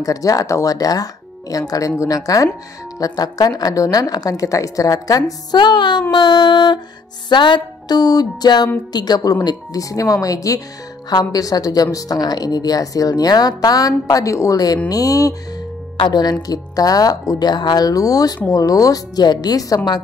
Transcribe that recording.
Kerja atau wadah yang kalian gunakan, letakkan adonan, akan kita istirahatkan selama 1 jam 30 menit. Di sini Mama Eji hampir 1 jam setengah. Ini dia hasilnya tanpa diuleni. Adonan kita udah halus mulus, jadi semakin